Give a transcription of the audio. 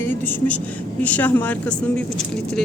Düşmüş. Bişah markasının 1,5 litre.